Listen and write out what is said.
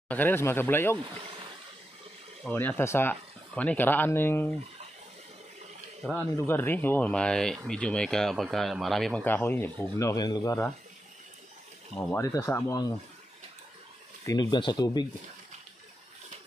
Kareras, mga kabulayog. O ni ata sa kuan karaan ning lugar di. Oh, may medyo may pagka marami pang kahoy, bugnaw kay lugar ha. Oh, mo dito sa amo ang tinugdan sa tubig.